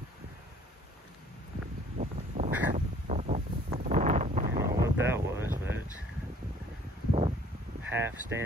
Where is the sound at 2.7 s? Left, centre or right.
Right.